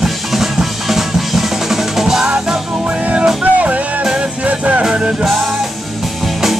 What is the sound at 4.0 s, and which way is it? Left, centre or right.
Music, centre.